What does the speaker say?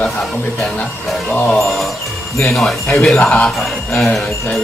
ราคาก็ไม่แพงนะ แต่ก็ เหนื่อยหน่อยใช้เวลา ใช้